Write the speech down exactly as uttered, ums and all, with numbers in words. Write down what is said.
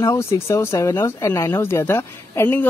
House, six house, seven house and nine house दिया था। Ending.